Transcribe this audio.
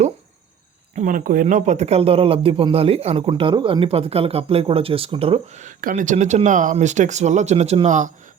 మనకు ఎన్నో పథకాల ద్వారా లబ్ధి పొందాలి అనుకుంటారు. అన్ని పథకాలకు అప్లై కూడా చేసుకుంటారు. కానీ చిన్న చిన్న మిస్టేక్స్ వల్ల, చిన్న చిన్న